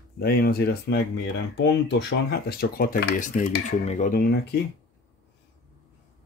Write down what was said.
De én azért ezt megmérem pontosan, hát ez csak 6,4, úgyhogy még adunk neki.